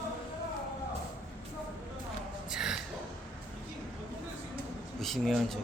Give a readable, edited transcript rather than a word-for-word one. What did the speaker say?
자, 보시면 저.